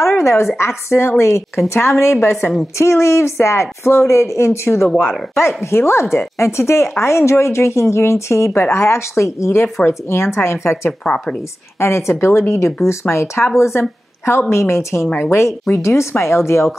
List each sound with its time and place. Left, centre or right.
0.0 s a sound: left
0.6 s speech: left
10.9 s speech: centre
11.8 s a woman's voice: left